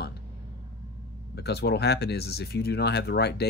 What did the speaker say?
Because what will happen is if you do not have the right